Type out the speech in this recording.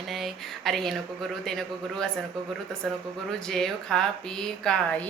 नाही. अरे हे नको करू, ते नको करू, असं नको करू, तसं नको करू, जेव, खा, पी, काही.